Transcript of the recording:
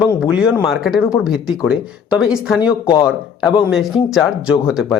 এবং বুলিয়ন মার্কেটের উপর ভিত্তি করে, তবে স্থানীয় কর এবং মেকিং চার্জ যোগ হতে পারে।